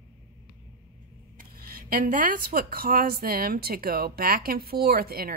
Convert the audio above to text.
And that's what caused them to go back and forth.